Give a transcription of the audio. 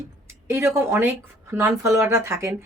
এইরকম অনেক নন ফলোয়াররা থাকেন।